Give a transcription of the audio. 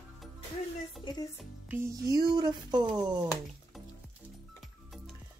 Goodness, it is beautiful.